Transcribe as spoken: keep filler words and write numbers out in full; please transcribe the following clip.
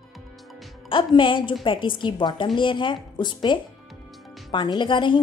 अब मैं जो पैटीज़ की बॉटम लेयर है उस पर पानी लगा रही हूँ।